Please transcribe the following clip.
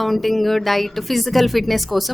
Counting, diet, physical fitness కోసం.